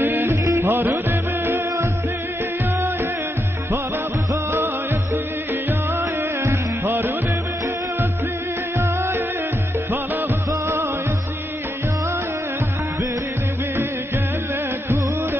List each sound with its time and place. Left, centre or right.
0.0 s music: right
5.7 s music: right
8.7 s music: right